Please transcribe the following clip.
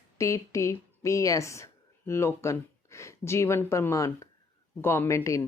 https://Jeevan Pramaan government in.